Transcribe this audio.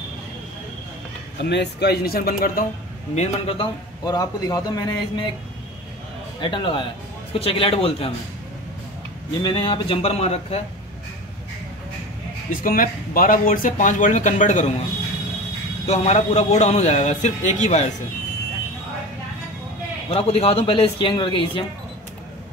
अब मैं इसका इग्निशन बंद करता हूँ, मेन बंद करता हूँ और आपको दिखाता हूँ। मैंने इसमें एक आइटम लगाया है, इसको चेक लाइट बोलते हैं हमें। ये मैंने यहाँ पे जंपर मार रखा है, इसको मैं 12 वोल्ट से 5 वोल्ट में कन्वर्ट करूँगा तो हमारा पूरा बोर्ड ऑन हो जाएगा सिर्फ एक ही वायर से। और आपको दिखाता हूँ पहले स्कैन करके ECM।